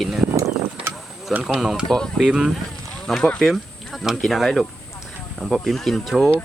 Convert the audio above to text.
กินเนี่ย ส่วนของน้องเปาะปิม น้องเปาะปิมน้องกินอะไรลูก น้องเปาะปิมกินโชก